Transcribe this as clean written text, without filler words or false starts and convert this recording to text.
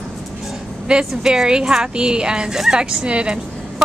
This very happy and affectionate and